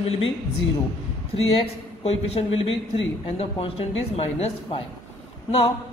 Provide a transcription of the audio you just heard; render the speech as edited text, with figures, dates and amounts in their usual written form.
Will be 0. 3x coefficient will be 3 and the constant is minus 5. Now